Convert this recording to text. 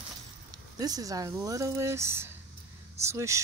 This is our littlest Swiss.